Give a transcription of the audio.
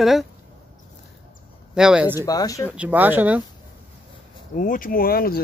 Né? Né, Wesley? De baixa. De baixa, né? O último ano.